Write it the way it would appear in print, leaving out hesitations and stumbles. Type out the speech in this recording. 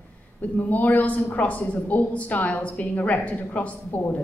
with memorials and crosses of all styles being erected across the border.